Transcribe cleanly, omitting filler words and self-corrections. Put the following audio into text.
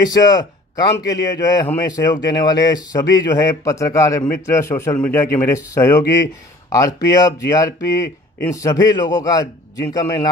इस काम के लिए जो है हमें सहयोग देने वाले सभी जो है पत्रकार मित्र, सोशल मीडिया के मेरे सहयोगी, आरपीएफ, जीआरपी, इन सभी लोगों का जिनका मैं